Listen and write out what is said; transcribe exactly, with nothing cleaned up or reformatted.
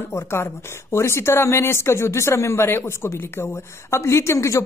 और कार्बन। और इसी तरह मैंने इसका जो दूसरा मेंबर है उसको भी लिखा हुआ है। अब लिथियम की जो।